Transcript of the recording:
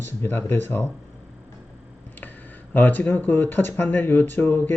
있습니다. 그래서 지금 그 터치 판넬 이쪽에.